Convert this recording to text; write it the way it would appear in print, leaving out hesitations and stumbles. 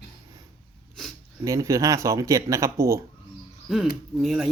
เน้นคือ527นะครับปู่ มีอะไร